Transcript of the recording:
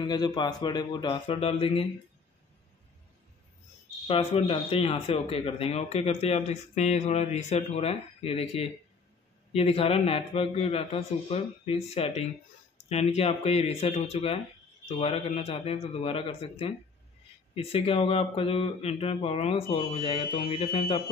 का जो पासवर्ड है वो पासवर्ड डाल देंगे। पासवर्ड डालते हैं यहाँ से ओके कर देंगे। ओके करते ही आप देख सकते हैं ये थोड़ा रीसेट हो रहा है। ये देखिए, ये दिखा रहा है network data super resetting, यानी कि आपका ये रीसेट हो चुका है। दोबारा करना चाहते हैं तो दोबारा कर सकते हैं। इससे क्या होगा, आपका जो इंटरनेट प्रॉब्लम है वो सॉल्व हो जाएगा। तो उम्मीद है फ्रेंड्स आपको।